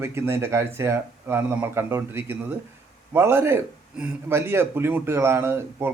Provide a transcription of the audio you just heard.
വയ്ക്കുന്നതിന്റെ കാഴ്ചകളാണ് നമ്മൾ കണ്ടുകൊണ്ടിരിക്കുന്നത്. വളരെ വലിയ പുലിമുട്ടുകളാണ് ഇപ്പോൾ.